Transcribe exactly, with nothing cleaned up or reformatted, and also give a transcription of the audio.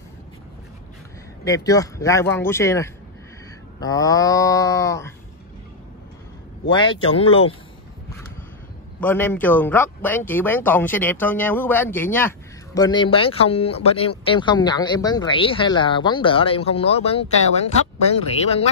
Đẹp chưa? Gai vân của xe nè. Đó, quá chuẩn luôn. Bên em Trường rất bán, chỉ bán toàn xe đẹp thôi nha quý cô bác anh chị nha. Bên em bán không, bên em em không nhận em bán rẻ hay là vấn đề ở đây em không nói bán cao bán thấp, bán rẻ bán mắc.